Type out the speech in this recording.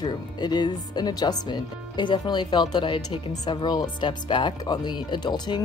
Room. It is an adjustment. It definitely felt that I had taken several steps back on the adulting.